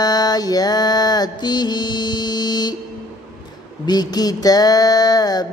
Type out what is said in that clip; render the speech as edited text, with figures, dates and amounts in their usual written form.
আয়াতিহি বিকিতাবিন।